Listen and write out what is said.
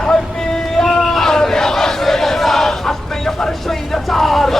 আসবে আবার স্বৈরাচার।